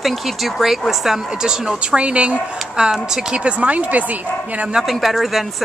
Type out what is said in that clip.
Think he'd do great with some additional training to keep his mind busy. You know, nothing better than some